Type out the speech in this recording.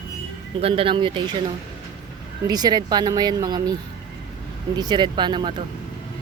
Ang ganda ng mutation, oh. Hindi si Red Panama yan, mga mi. Hindi si Red Panama to.